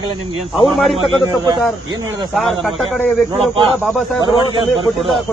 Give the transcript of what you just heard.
ಅವ್ರು ಮಾಡಿರ್ತಕ್ಕಂಥ ತಪ್ಪು ಸರ್. ಏನ್ ಹೇಳಿದೆ? ಸರ್, ಕಟ್ಟ ಕಡೆಯ ವ್ಯಕ್ತಿನೂ ಕೂಡ ಬಾಬಾ ಸಾಹೇಬರು ಕೊಟ್ಟಿದ್ದ.